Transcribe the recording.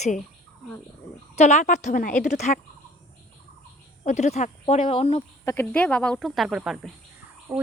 চলো আর পারতে হবে না, এই দুটো থাক, ওই দুটো থাক, পরে অন্য প্যাকেট দিয়ে বাবা উঠুক তারপরে পারবে।